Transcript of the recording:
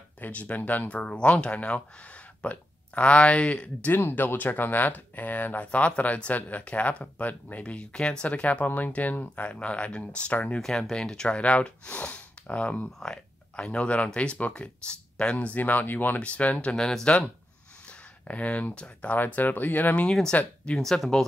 Page has been done for a long time now, but I didn't double check on that, and I thought that I'd set a cap, but maybe you can't set a cap on LinkedIn. I didn't start a new campaign to try it out. I know that on Facebook it spends the amount you want to be spent, and then it's done. And I thought I'd set up, and I mean, you can set them both.